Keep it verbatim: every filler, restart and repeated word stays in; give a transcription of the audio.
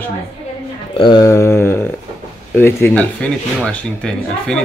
آه، إيه تاني؟ ألفين واتنين وعشرين تاني ألفين.